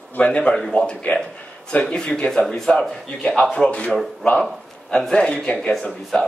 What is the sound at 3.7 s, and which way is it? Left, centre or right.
Speech, left.